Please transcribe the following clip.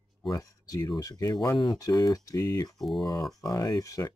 with zeros. Okay, 1, 2, 3, 4, 5, 6,